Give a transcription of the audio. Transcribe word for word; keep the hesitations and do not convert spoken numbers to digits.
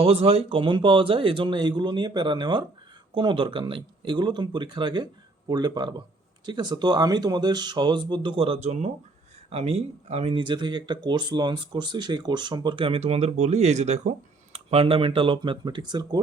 সহজ হয়, কমন পাওয়া যায়, এজন্য এইগুলো নিয়ে প্যারা নেওয়ার কোনো দরকার নাই। এগুলো তুমি পরীক্ষার আগে পড়লে পারবা, ঠিক আছে? তো আমি তোমাদের সহজবোধ্য করার জন্য আমি আমি নিজে থেকে একটা কোর্স লঞ্চ করছি। সেই কোর্স সম্পর্কে আমি তোমাদের বলি। এই যে দেখো, ফান্ডামেন্টাল অফ ম্যাথমেটিক্সের কোর্স।